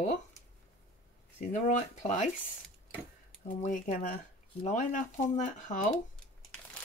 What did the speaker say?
It's in the right place, and we're going to line up on that hole.